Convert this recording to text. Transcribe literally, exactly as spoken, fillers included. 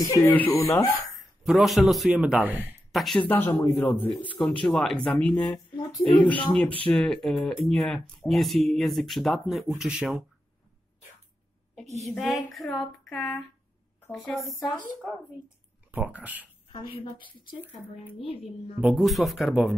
Się już u nas. Proszę, losujemy dalej. Tak się zdarza, moi drodzy. Skończyła egzaminy, No trudno. Już nie, przy, e, nie, nie jest jej język przydatny, uczy się. Jakiś B. Kropka. Przez Pokaż. Pan chyba przeczyta, bo ja nie wiem. No. Bogusław Karbownik.